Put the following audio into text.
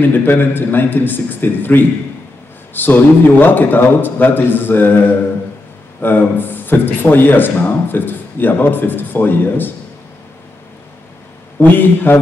Independent in 1963. So if you work it out, that is 54 years now, about 54 years. We have